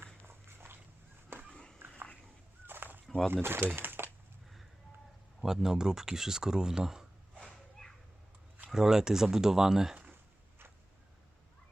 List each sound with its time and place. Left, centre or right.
0.0 s dog: right
1.5 s a sound: centre
2.6 s fowl: right
3.4 s speech: right
5.4 s speech: centre
7.8 s a sound: centre
8.7 s speech: centre